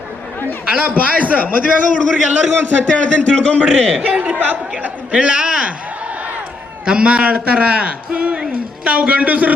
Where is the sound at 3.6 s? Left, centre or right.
Centre.